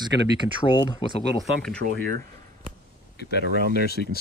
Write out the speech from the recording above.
Is going to be controlled with a little thumb control here. Get that around there so you can